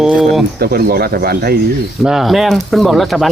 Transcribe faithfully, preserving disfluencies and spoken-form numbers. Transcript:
แต่เพิ่นบอกรัฐบาลไทยดี น่า แม่นเพิ่นบอกรัฐบาล